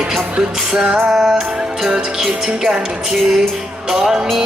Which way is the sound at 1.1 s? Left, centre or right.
Centre.